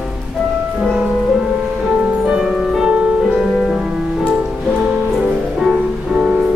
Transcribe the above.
(no speech)